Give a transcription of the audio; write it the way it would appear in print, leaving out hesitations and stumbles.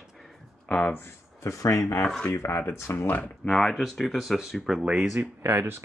of the frame after you've added some lead. Now I just do this a super lazy way. I just